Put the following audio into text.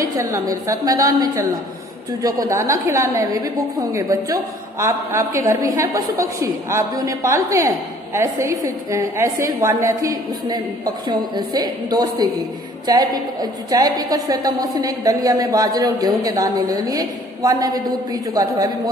चलना, मेरे साथ मैदान में चलना। चूजों को दाना खिलाना है, वे भी भूखे होंगे। बच्चों, आपके घर भी हैं पशु पक्षी, आप भी उन्हें पालते हैं। ऐसे ही वान्या थी, उसने पक्षियों से दोस्ती की। चाय पीकर श्वेता मौसी ने एक डलिया में बाजरे और गेहूं के दाने ले लिए। वान्या भी दूध पी चुका था, वह भी।